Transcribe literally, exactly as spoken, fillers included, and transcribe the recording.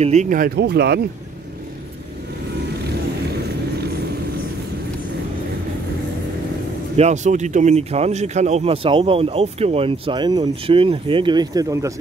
Gelegenheit hochladen. Ja, so die Dominikanische kann auch mal sauber und aufgeräumt sein und schön hergerichtet und das